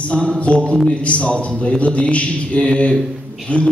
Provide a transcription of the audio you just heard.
İnsan korkunun etkisi altında ya da değişik duygu